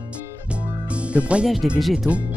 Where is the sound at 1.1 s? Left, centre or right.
Right.